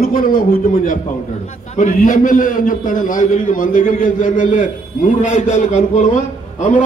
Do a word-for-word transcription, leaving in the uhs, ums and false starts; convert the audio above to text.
అనుకూలంగా ఉద్యమం చేస్తా ఉంటాడు. మరి ఈ ఎమ్మెల్యే ఏం చెప్తాడో నాకు తెలియదు. మన దగ్గరికి వెళ్తే ఎమ్మెల్యే మూడు రాజధానులకు అనుకూలమా, అమరావతి?